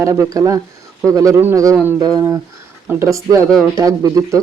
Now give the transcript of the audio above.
ಬೇಕಲ್ಲ, ಹೋಗಲ್ಲೇ ರೂಮ್ನಾಗ ಒಂದು ಡ್ರೆಸ್ದು ಯಾವುದೋ ಟ್ಯಾಗ್ ಬಿದ್ದಿತ್ತು.